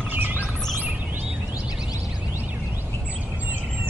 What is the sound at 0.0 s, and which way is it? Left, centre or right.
Bird, right.